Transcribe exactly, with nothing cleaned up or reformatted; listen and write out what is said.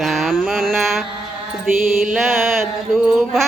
રામના દિલ.